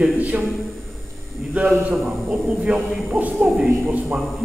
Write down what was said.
Kiedy się idealizowałem, bo mówią mi posłowie i posłanki.